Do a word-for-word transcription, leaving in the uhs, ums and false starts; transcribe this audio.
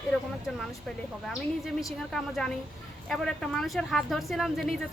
এরকম একজন মানুষ পেলেই হবে। আমি নিজে মিশিংয়ের কামও জানি, এবার একটা মানুষের হাত ধরছিলাম যে নিজে।